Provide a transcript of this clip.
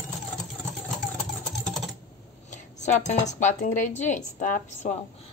São apenas 4 ingredientes, tá, pessoal?